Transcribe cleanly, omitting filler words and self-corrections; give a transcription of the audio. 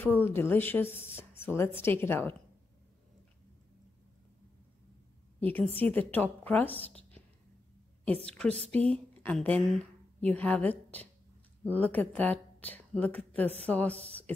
Full, delicious. So let's take it out. You can see the top crust. It's crispy, and then you have it. Look at that. Look at the sauce.